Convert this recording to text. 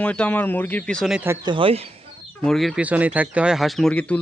সময়টা আমার মুরগির পিছনেই থাকতে হয়, মুরগির পিছনেই থাকতে হয়। হাঁস মুরগি।